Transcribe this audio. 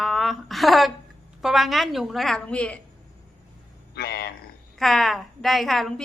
เพราะว่างานยุ่งแล้วค่ะหลวงพี่ แม่น ค่ะ ได้ค่ะหลวงพี่